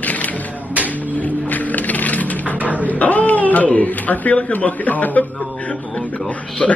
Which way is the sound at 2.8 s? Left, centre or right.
Left.